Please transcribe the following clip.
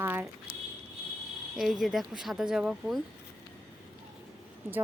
আর এই যে দেখো সাদা জবা ফুল।